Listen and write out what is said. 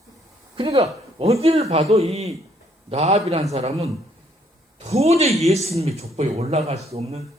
그러니까 어디를 봐도 이 라합이라는 사람은 도저히 예수님의 족보에 올라갈 수 없는.